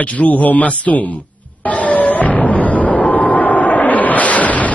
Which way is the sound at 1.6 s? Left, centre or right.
Left.